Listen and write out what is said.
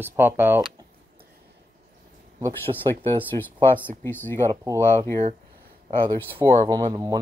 Just pop out. Looks just like this. There's plastic pieces you got to pull out here. There's four of them, and then one.